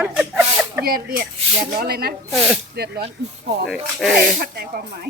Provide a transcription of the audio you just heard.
เดือดร้อนเลยนะ เดือดร้อนผอม เออ เข้าใจความหมาย